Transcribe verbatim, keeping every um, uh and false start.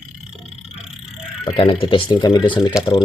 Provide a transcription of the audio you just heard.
Pagka nagte-testing kami doon sa mechatronics.